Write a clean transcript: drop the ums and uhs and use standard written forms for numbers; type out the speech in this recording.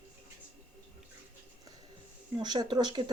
Ну, ще трошки.